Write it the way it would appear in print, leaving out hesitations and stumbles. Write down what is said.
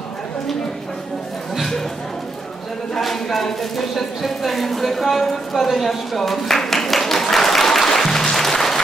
Żebë dali grelë te pierszé skrzëpce midzë chòrą gòspòdëniaczką.